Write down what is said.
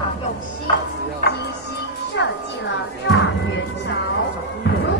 用心，精心设计了状元桥。如